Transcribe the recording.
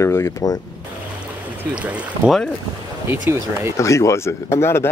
A really good point. A2 is right. What? A2 is right. No, he wasn't. I'm not a